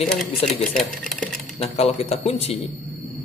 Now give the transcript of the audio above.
Ini kan bisa digeser. Nah, kalau kita kunci,